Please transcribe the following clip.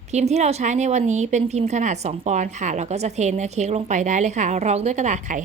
พิมพ์ที่เราใช้ในวันนี้เป็นพิมพ์ขนาด 2 ปอนด์ค่ะ เราก็จะเทเนื้อเค้กลงไปได้เลยค่ะ รองด้วยกระดาษไข